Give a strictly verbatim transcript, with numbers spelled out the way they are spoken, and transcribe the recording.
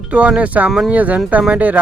અને સામાન્ય જનતા માટે.